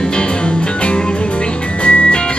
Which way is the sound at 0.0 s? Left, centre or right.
Left.